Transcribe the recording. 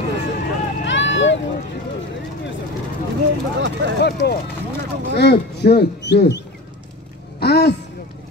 Шуд, шуд, шуд. Асп.